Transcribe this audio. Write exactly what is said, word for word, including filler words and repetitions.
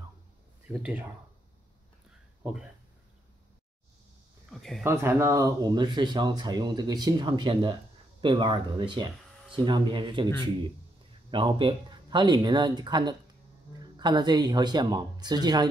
这个对上了，OK。 OK。刚才呢，我们是想采用这个新唱片的贝瓦尔德的线，新唱片是这个区域，然后贝它里面呢，你看到看到这一条线吗？实际上。